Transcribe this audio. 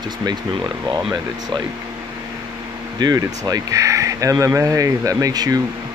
Just makes me want to vomit. It's like, dude, it's like MMA that makes you.